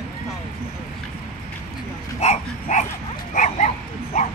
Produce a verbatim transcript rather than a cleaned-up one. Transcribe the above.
College.